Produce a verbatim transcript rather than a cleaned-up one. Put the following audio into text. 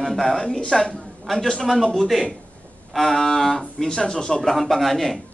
Tayo. Eh, minsan, ang Diyos naman mabuti. Ah, minsan sosobrahan pa nga niya eh.